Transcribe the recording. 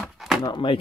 And that make